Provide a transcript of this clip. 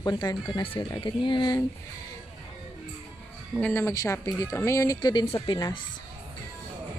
Puntahan ko na sila. Ganyan. Maganda mag-shopping dito. May Uniqlo din sa Pinas.